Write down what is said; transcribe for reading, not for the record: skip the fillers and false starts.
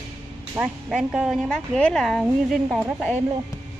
Đây, ben cơ nha bác, ghế là nguyên zin còn rất là êm luôn.